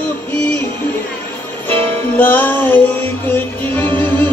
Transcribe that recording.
Be my good.